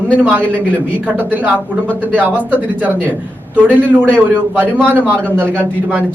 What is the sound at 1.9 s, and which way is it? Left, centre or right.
Speech, centre.